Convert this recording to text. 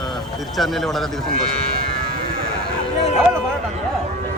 തിരിച്ചറിഞ്ഞതിൽ വളരെയധികം സന്തോഷം.